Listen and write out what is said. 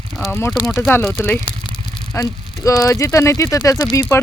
मोठं मोठं झालं होतं लई. आणि जिथं नाही तिथं त्याचं बी पड.